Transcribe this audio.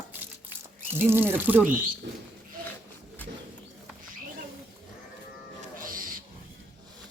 দিন দিন এটা ফুটে উঠবে।